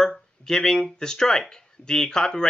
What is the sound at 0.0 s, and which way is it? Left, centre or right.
Speech, centre.